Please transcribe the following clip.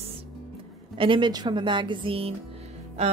An image from a magazine.